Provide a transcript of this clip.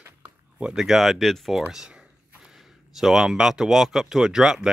What the guy did for us. So I'm about to walk up to a drop down.